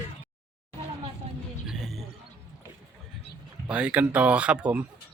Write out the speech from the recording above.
ไปกันต่อครับผม